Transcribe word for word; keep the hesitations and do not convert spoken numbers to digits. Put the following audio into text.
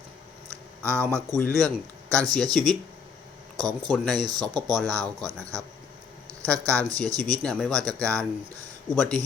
เอามาคุยเรื่องการเสียชีวิต ของคนในสปปลาวก่อนนะครับ ถ้าการเสียชีวิตเนี่ยไม่ว่าจะการอุบัติ